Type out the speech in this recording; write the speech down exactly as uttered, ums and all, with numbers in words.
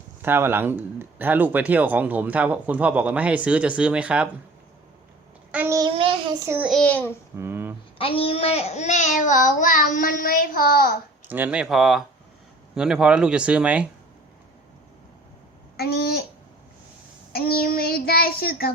ถ้าวันหลังถ้าลูกไปเที่ยวของผม ถ้าคุณพ่อบอกว่าไม่ให้ซื้อจะซื้อไหมครับ อันนี้แม่ให้ซื้อเอง อืม อันนี้แม่แม่บอกว่ามันไม่พอ เงินไม่พอ เงินไม่พอแล้วลูกจะซื้อไหม อันนี้ อันนี้ไม่ได้ซื้อกับ